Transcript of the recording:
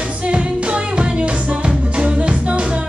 Sing for you when you're sad, but you're the storm.